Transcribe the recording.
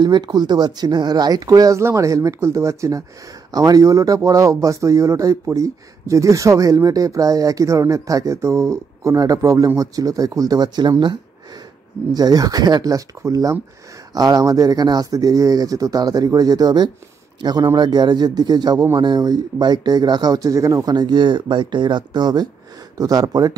Helmet খুলতে পারছি না, রাইড করে আসলাম আর হেলমেট খুলতে পারছি না। আমার ইয়েলোটা পরা অভ্যাস, তো ইয়েলোটাই পরি, যদিও সব হেলমেটে প্রায় একই ধরনের থাকে, তো কোনো একটা প্রবলেম হচ্ছিলো তাই খুলতে পারছিলাম না। যাই হোক, অ্যাট লাস্ট খুললাম। আর আমাদের এখানে আসতে দেরি হয়ে গেছে, তো তাড়াতাড়ি করে যেতে হবে। এখন আমরা গ্যারেজের দিকে যাব, মানে ওই বাইক টাইক রাখা হচ্ছে যেখানে, ওখানে গিয়ে বাইক টাইক রাখতে হবে। তো তারপরে।